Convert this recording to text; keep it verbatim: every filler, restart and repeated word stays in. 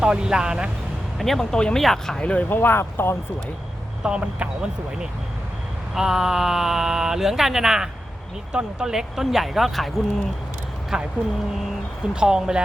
ตอลีลานะ อันนี้บางโตยังไม่อยากขายเลย เพราะว่าตอนสวย ตอนมันเก๋ามันสวยนี่ อ่าเหลืองกาญจนานี่ต้นต้นเล็กต้นใหญ่ก็ขายคุณ ขายคุณคุณทองไปแล้ว